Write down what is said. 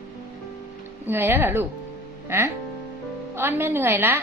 เหนื่อยแล้วเหรอลูก ฮะ อ้อนแม่เหนื่อยละ